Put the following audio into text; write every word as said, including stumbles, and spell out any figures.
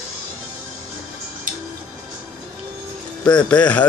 Pe, pe.